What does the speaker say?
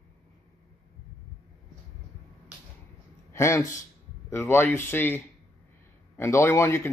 Hence is why you see, and the only one you can